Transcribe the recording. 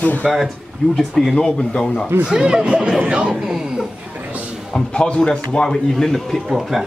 So bad, you'll just be an organ donor. I'm puzzled as to why we're even in the Pitbull clash.